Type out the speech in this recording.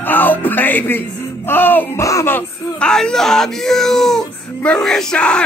Oh, baby. Oh, mama. I love you. Marissa.